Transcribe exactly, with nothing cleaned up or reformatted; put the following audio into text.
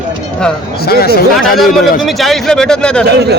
हा. साठ हजार म्हणलं तुम्ही चाळीसला भेटत नाही दादा.